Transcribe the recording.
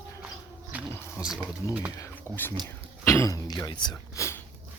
Ну, а заодно і вкусні яйця.